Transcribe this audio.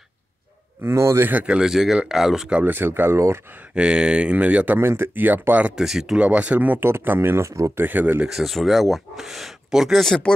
No deja que les llegue a los cables el calor inmediatamente. Y aparte, si tú lavas el motor, también los protege del exceso de agua. ¿Por qué se pone?